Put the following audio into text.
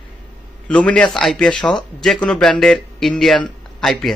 Luminous IPS সহ যে কোনো ব্র্যান্ডের ইন্ডিয়ান আইপিএস।